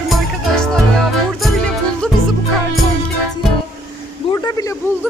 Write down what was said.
Arkadaşlar ya, burada bile buldu bizi bu Cartoon Cat ya. Burada bile buldu.